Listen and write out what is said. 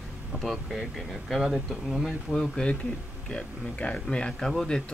No puedo creer que me acaba de no me puedo creer que me acabo de.